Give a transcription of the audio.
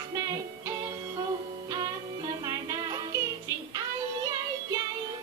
Mijn echo, aap me maar na. Zing ai, ai, ai.